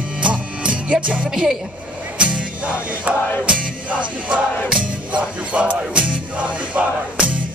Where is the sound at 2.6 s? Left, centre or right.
Right.